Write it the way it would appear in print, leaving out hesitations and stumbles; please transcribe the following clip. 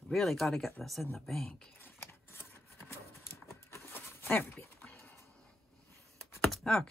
Really got to get this in the bank. There we go. Okay.